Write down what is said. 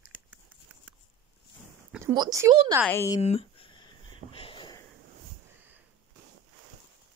What's your name?